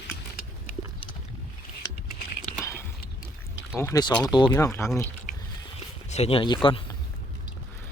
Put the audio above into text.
โอ้ได้สองตัวพี่น้องหลังนี่ เสียเหยื่ออีกก่อน